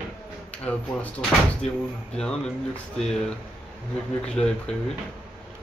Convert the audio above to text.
Pour l'instant, tout se déroule bien, même mieux que c'était mieux que je l'avais prévu.